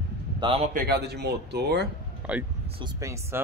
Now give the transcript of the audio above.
Dá uma pegada de motor. Aí. Suspensão.